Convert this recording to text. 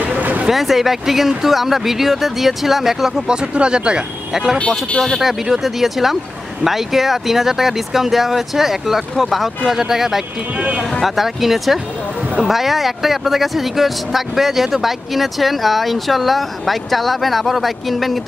Friends, এই বাইকটি কিন্তু আমরা ভিডিওতে দিয়েছিলাম 1,75,000 টাকা, 1,75,000 টাকা ভিডিওতে দিয়েছিলাম। বাইকে 3,000 টাকা ডিসকাউন্ট দেওয়া হয়েছে, 1,72,000 টাকা বাইকটি তারা কিনেছে। ভাইয়া একটাই আপনাদের কাছে রিকোয়েস্ট থাকবে, যেহেতু বাইক কিনেছেন ইনশাল্লাহ বাইক চালাবেন, আবারও বাইক কিনবেন, কিন্তু।